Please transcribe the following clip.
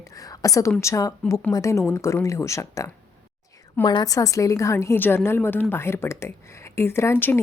असं तुमच्या बुकमध्ये नोंद करून लिहू शकता. मनात साचलेली घाण ही जर्नलमधून बाहेर पडते. इतरांची.